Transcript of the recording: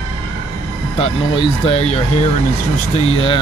That noise there you're hearing is just the